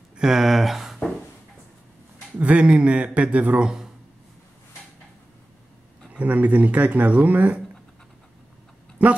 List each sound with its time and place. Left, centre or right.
0.2 s a sound: centre
2.3 s speech: right
6.0 s speech: right